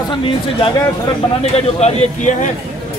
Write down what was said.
नींद से जागा है, सड़क बनाने का जो कार्य किया है।